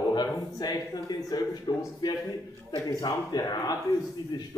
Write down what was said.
Herumzeichnen, denselben Stoßquerschnitt. Der gesamte Radius dieses